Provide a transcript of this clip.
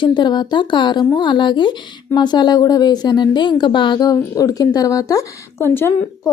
తర్వాత కారము అలాగే మసాలా కూడా వేసానండి. ఇంకా బాగా ఉడికిన తర్వాత కొంచెం.